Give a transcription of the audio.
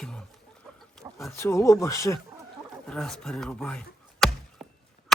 А цю глоба ще раз перерубаю.